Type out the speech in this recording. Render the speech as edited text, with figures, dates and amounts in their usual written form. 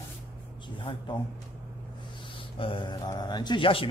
许海东，来来来，这是想。